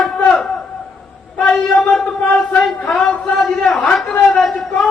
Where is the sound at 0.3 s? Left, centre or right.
Centre.